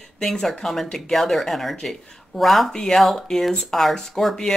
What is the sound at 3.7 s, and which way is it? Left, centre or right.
Speech, centre.